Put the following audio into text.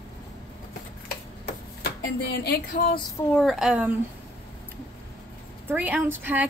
And then it calls for 3-ounce pack.